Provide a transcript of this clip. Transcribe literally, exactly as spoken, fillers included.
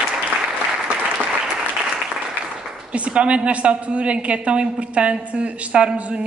Principalmente nesta altura em que é tão importante estarmos unidos.